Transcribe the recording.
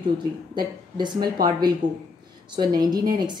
23. That decimal part will go. So 99x.